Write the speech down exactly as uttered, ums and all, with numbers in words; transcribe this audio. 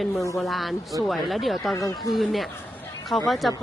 เป็นเมืองโบราณสวยแล้วเดี๋ยวตอนกลางคืนเนี่ยเขาก็จะ